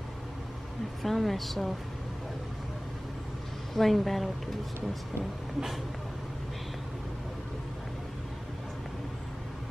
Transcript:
I found myself playing Battle Dudes Mustang.